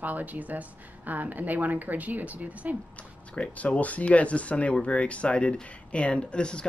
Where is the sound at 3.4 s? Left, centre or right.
Left.